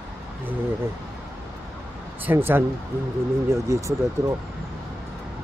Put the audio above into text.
생산 인구 능력이 줄어들어.